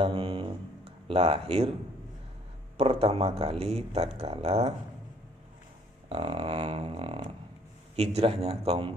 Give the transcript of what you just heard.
Yang lahir pertama kali tatkala hijrahnya kaum